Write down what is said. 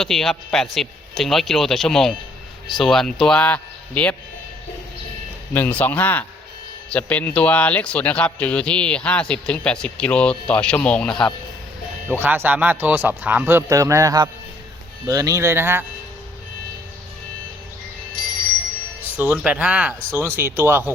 ทีครับ 80 ถึง 100 กิโลต่อชั่วโมง ส่วนตัว DF 125 จะเป็นตัวเล็กสุดนะครับ จะอยู่ที่ 50 ถึง 80 กิโลต่อชั่วโมงนะครับ ลูกค้าสามารถโทรสอบถามเพิ่มเติมได้นะครับ เบอร์นี้เลยนะฮะ 085 04 ตัว